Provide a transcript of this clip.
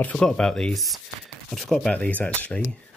I forgot about these. I forgot about these actually.